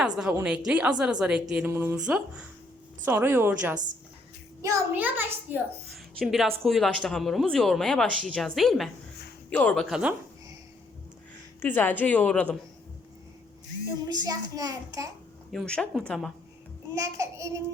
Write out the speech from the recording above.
Biraz daha un ekle. Azar azar ekleyelim unumuzu. Sonra yoğuracağız. Yoğurmaya başlıyoruz. Şimdi biraz koyulaştı hamurumuz. Yoğurmaya başlayacağız, değil mi? Yoğur bakalım. Güzelce yoğuralım. Yumuşak nerede? Yumuşak mı? Tamam. Nerede elim?